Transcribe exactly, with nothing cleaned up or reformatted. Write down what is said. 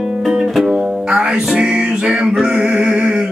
I see them blue.